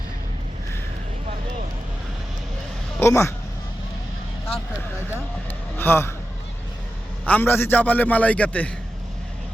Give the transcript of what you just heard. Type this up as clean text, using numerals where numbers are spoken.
ও মা, হ্যাঁ, আমরা আছি জাবালে মালাইকাতে।